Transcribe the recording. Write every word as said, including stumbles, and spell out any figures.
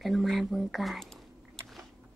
Că nu mai am mâncare.